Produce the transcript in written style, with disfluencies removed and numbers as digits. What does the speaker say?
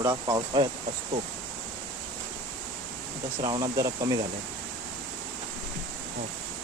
थोडा पावसाळ्यात असतो, आता श्रावणात जरा कमी झाला आहे. हो.